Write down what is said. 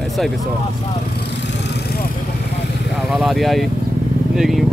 É isso aí, pessoal. Cavalaria aí, neguinho.